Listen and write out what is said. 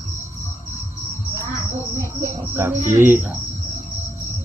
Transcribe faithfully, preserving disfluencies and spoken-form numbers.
กาบกี้